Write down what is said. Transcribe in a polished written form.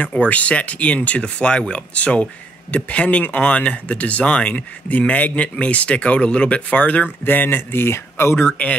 or set into the flywheel. So depending on the design, the magnet may stick out a little bit farther than the outer edge.